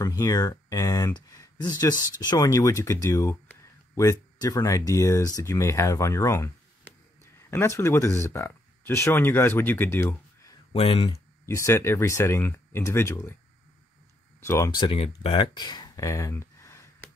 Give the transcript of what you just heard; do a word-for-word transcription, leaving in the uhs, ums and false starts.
From here, and this is just showing you what you could do with different ideas that you may have on your own. And that's really what this is about. Just showing you guys what you could do when you set every setting individually. So I'm setting it back, and